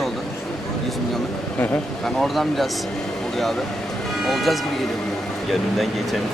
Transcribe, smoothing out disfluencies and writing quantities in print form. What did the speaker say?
Oldu. 100 milyonluk. Ben oradan biraz oluyor abi. Olacağız gibi geliyor bana. Gönlümden geçeni.